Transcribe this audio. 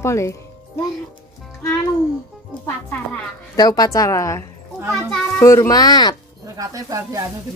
Boleh. Anu upacara. Ada upacara. Upacara. Hormat. Berkate bar dianu.